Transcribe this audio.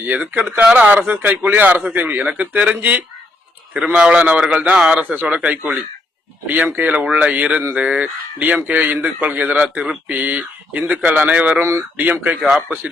எதுக்கெடுத்தாலும் RSS கைக்கூலி, RSS கைக்கூலி. எனக்கு தெரிஞ்சு திருமாவளவன் அவர்கள் தான் RSS ஓட கைக்கூலி. டிஎம்கேல உள்ள இருந்து டிஎம்கே இந்துக்களுக்கு எதிராக திருப்பி இந்துக்கள் அனைவரும் டிஎம்கேக்கு ஆப்போசிட்.